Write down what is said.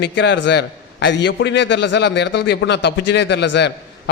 நிற்கிறாரு சார். அது எப்படின்னே தெரில சார். அந்த இடத்துல இருந்து எப்படி நான் தப்பிச்சுனே தெரில சார்.